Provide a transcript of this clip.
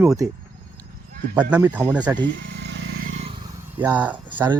होते, ती बदनामी थांबवण्यासाठी या सार्वजनिक.